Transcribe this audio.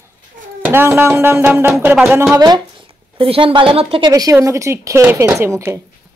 ডাং ডাং ডাং ডাং ডাং করে বাজানো হবে। রিশান বাজানোর থেকে বেশি অন্য কিছু খেয়ে ফেলছে মুখে।